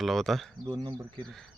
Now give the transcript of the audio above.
होता. 2 नंबर केले.